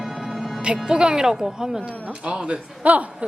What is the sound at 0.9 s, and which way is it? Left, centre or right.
Speech, centre.